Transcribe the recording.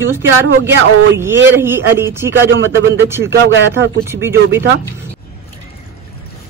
Juice तैयार हो गया। और ये रही अलीची का जो मतलब अंदर छिलका वगैरह था, कुछ भी जो भी था।